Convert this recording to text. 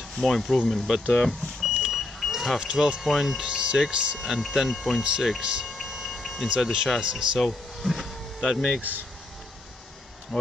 More improvement, but I have 12.6 and 10.6 inside the chassis, so that makes